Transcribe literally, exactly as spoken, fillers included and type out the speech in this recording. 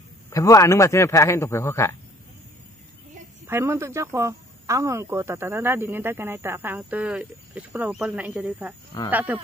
Phai anung ma chene phai khain to phai kha. Phai mon to jakho ang hong ko ta ta na dini da kanai ta khang to school upal na injari kha ta.